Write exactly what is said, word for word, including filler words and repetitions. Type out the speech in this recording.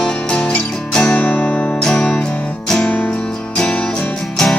(no speech)